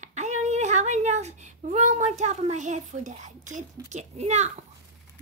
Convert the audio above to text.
I don't even have enough room on top of my head for that. Get, no.